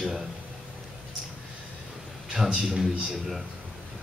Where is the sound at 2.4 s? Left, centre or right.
Right.